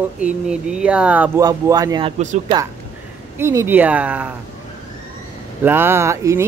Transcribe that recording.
Ini dia buah-buahan yang aku suka. Ini dia. Lah, ini.